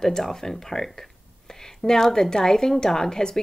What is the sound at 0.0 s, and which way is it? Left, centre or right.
Speech, centre.